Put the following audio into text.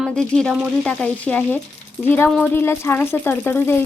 मध्ये जिरा मोहरी टाकायची आहे. जिरा मोहरीला छान असं तडतडू द्यायचं.